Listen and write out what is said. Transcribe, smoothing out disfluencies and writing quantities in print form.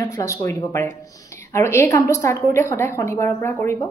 Flash কৰি দিব পাৰে। আৰু এই কামটো ষ্টাৰ্ট কৰোঁতে সদায় শনিবাৰৰ পৰা কৰিব।